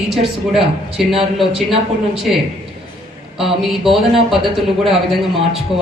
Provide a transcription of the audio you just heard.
Teachers కూడా చిన్నారులో చిన్నప్పటి నుంచే మీ బోధనా పద్ధతులు కూడా ఆ విధంగా మార్చుకోవాలి.